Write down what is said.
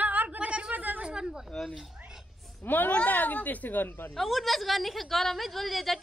अर्को। अनि मलबाट अघि त्यस्तै गर्नुपर्ने। उठबस गर्ने गरमै जसले जति।